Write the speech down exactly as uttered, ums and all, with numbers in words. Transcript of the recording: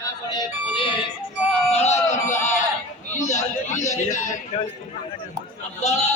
मध्ये अंबाळा संघ हा विजयी झालेला आहे. अंबाळा.